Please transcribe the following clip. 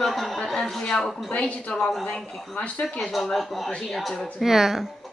En voor jou ook een beetje te lang, denk ik. Maar een stukje is wel leuk om te zien natuurlijk. Ja.